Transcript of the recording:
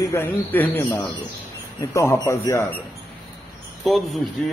Interminável. Então, rapaziada, todos os dias.